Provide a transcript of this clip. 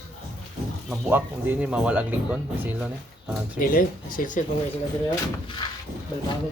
Mabuak kung di ni mawala ang lingkon, masilo ni. Dili, silsil pa nga sila dire. Balbago.